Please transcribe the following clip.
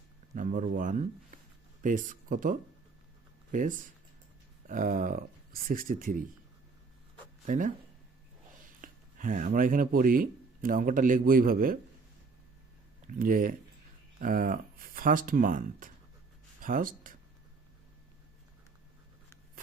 Number 1, page কত? Page 63, তাই না? হ্যাঁ, আমরা এখানে পড়ি, অঙ্কটা লিখবো এইভাবে যে ফার্স্ট মান্থ,